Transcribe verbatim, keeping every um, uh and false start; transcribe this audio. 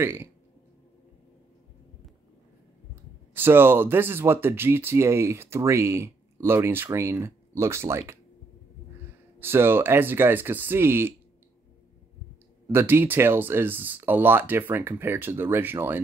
So this is what the G T A three loading screen looks like. So as you guys can see, the details is a lot different compared to the original. And